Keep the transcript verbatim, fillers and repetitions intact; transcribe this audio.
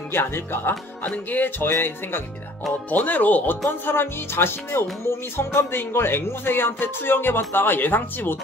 게 아닐까 하는 게 저의 생각입니다. 어, 번외로 어떤 사람이 자신의 온몸이 성감대인 걸 앵무새한테 투영해봤다가 예상치 못한